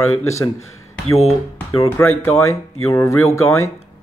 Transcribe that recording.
Listen, you're a great guy. You're a real guy.